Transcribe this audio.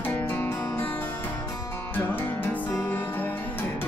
चांद सी है।